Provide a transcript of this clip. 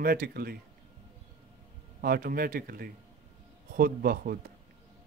Automatically, automatically, खुद ब खुद।